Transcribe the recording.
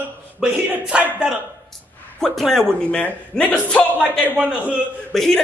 But he the type that'll quit playing with me, man. Niggas talk like they run the hood, but he the